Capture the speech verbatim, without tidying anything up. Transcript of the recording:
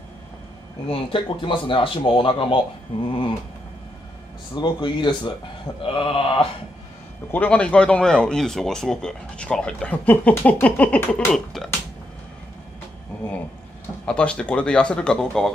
うん、結構きますね。足もお腹も。うん。すごくいいです。あー、これがね、意外とね、いいですよ。これすごく力入って。って。うん。果たしてこれで痩せるかどうかわ